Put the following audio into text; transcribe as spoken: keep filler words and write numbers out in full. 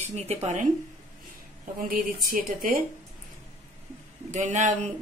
নিতে পারেন। এখন দিয়ে দিচ্ছি এটাতে ধনিয়া।